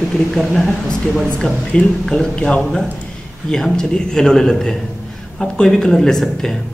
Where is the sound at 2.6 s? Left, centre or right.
Centre.